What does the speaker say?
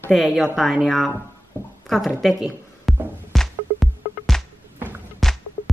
Tee jotain, ja Katri teki.